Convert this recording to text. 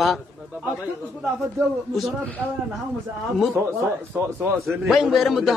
Isku dhaafa doogo mudoraad qaadana nahaw mase. Wayn weere muddo.